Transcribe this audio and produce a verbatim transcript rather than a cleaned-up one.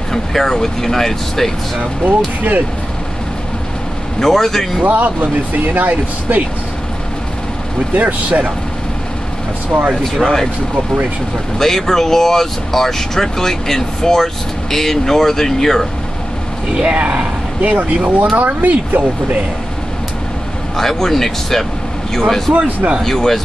Compare it with the United States. Uh, bullshit. Northern The problem is the United States with their setup as far as economics That's right. and corporations are concerned. Labor laws are strictly enforced in Northern Europe. Yeah, they don't even want our meat over there. I wouldn't accept U S Of course not. U S.